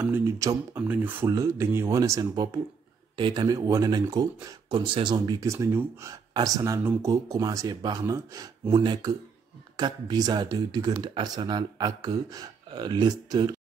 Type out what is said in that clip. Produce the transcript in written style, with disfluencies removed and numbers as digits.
Am nañu jom, am nañu fulla, dañuy wane seen bopp. Tey tamit wane nañ ko. Kon saison bi gis nañu Arsenal nu mu ko commencé baax na, mu nekk 4 buts à 2 diggante Arsenal ak Leicester.